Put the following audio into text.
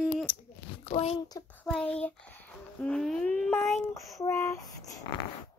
Going to play Minecraft.